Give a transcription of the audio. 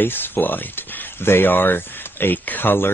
Flight. They are a color.